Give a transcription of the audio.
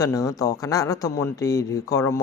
สนอต่อคณะรัฐมนตรีหรือครม.